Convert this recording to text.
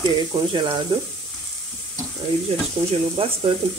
Que é congelado. Aí ele já descongelou bastante, não